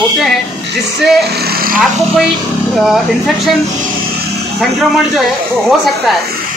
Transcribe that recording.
होते हैं, जिससे आपको कोई इन्फेक्शन, संक्रमण जो है वो हो सकता है।